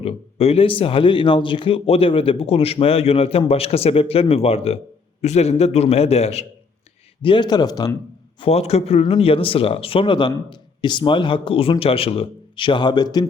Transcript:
Öyleyse Halil İnalcık'ı o devrede bu konuşmaya yönelten başka sebepler mi vardı? Üzerinde durmaya değer. Diğer taraftan Fuat Köprülü'nün yanı sıra sonradan İsmail Hakkı Uzunçarşılı, Şahabettin